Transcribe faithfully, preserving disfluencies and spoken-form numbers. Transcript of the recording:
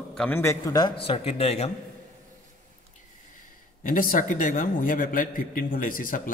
Coming back to the circuit diagram. In this circuit diagram, we have applied fifteen volt A C supply.